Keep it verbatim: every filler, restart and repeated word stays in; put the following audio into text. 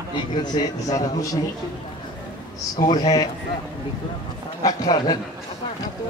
एक रन से ज्यादा कुछ नहीं। स्कोर है अठारह रन।